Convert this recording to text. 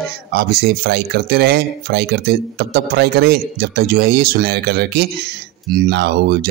आप इसे फ्राई करते रहें, फ्राई करते तब तक फ्राई करें जब तक जो है ये सुनहरे कलर की ना हो जाए।